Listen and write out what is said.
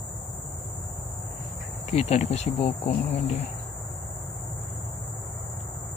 Kita dikasih bokong dengan dia.